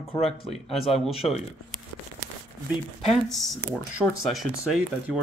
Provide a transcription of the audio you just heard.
Correctly, as I will show you. The pants, or shorts I should say, that you are